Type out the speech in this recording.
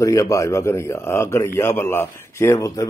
ہے بھاجپا کنہیا، آ کنہیا بلا، شیر پتر۔